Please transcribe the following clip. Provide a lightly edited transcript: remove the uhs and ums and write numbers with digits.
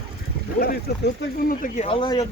От і все, от так воно таке, але я.